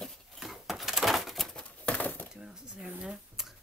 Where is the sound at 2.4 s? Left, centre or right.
Centre.